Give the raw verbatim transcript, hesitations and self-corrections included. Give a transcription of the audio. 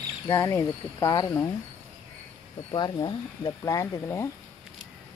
தான் இதுக்கு காரணம். இப்போ பாருங்கள், இந்த பிளான்ட் இதில்.